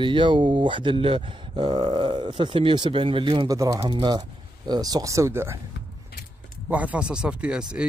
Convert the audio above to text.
وواحد 370 مليون بدراهم السوق السوداء. 1.0 TSI.